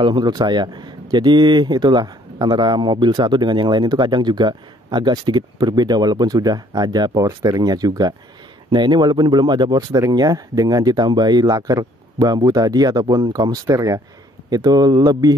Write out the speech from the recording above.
Kalau menurut saya. Jadi itulah, antara mobil satu dengan yang lain itu kadang juga agak sedikit berbeda walaupun sudah ada power steeringnya juga. Nah, ini walaupun belum ada power steeringnya, dengan ditambahi laker bambu tadi ataupun komster ya, itu lebih